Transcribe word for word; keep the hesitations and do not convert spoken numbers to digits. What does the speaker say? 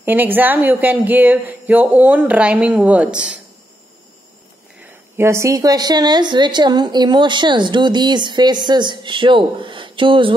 In exam, you can give your own rhyming words. Your C question is, which emotions do these faces show? Choose.